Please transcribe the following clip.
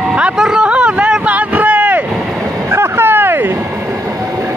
Hatur nuhun, Pak Andre. Hai.